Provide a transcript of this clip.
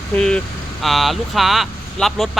คือ ลูกค้ารับรถไป